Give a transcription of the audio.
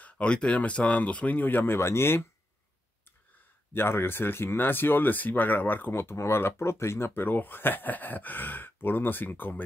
Ahorita ya me está dando sueño, ya me bañé. Ya regresé al gimnasio, les iba a grabar cómo tomaba la proteína, pero por unos inconvenientes.